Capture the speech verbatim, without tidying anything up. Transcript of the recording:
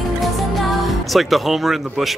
It's like the Homer and the Bush.